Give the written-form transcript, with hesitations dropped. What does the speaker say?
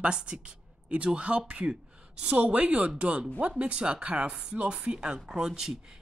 Stick. It will help you. So when you're done, what makes your akara fluffy and crunchy?